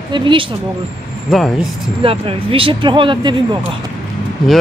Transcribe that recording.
Ne bi ništa mogli Da, istina. napraviti. Više prohodat ne bi mogao.